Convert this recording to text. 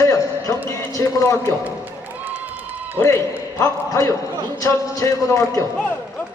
경기체육고등학교, 의뢰 박다윤 인천체육고등학교.